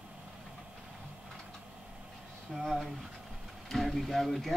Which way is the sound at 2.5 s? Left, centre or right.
Centre.